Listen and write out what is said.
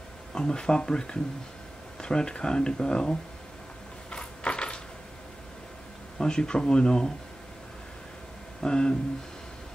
I'm a fabric and thread kind of girl, as you probably know.